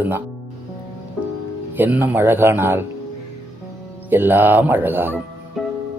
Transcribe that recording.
தான். எண்ணம் அழகானால் எல்லாம் அழகாகும்.